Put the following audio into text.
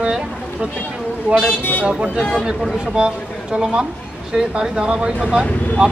প্রত্যেকটি ওয়ার্ডে পর্যায়ক্রমে কর্মী সভা চলমান, সেই তারই ধারাবাহিকতায়।